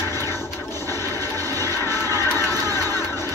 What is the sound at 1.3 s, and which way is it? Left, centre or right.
Music, left.